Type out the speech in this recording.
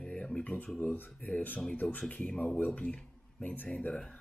My bloods were good, so my dose of chemo will be maintained at a